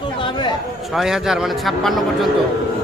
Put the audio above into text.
6000, মানে 56 পর্যন্ত।